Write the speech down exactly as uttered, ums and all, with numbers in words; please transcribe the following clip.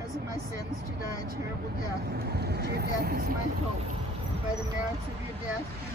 Because of my sins to die a terrible death, but your death is my hope. By the merits of your death,